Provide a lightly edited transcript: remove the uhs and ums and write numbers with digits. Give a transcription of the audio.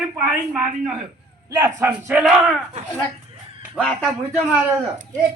પાણી મારી નાખ્યો. લે સમસેલા. વાતા મુચો માર્યો છે. એ.